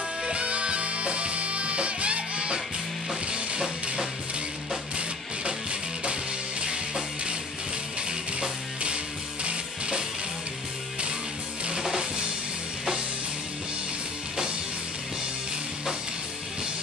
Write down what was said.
(no speech)